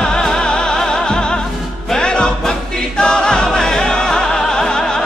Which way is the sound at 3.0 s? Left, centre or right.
Left.